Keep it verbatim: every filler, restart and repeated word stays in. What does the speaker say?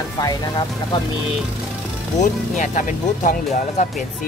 ไฟนะครับ แล้วก็มี บูชเนี่ยจะเป็นบูชทองเหลืองแล้วก็เปลี่ยนซี